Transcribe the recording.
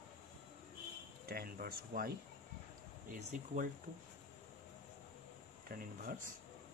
Tan inverse y is equal to tan inverse।